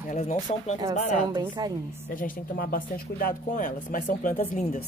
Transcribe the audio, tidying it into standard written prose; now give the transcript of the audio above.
Elas não são plantas baratas. Elas são bem carinhas. E a gente tem que tomar bastante cuidado com elas, mas são plantas lindas.